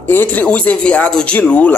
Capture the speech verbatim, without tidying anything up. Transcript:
Entre os enviados de Lula.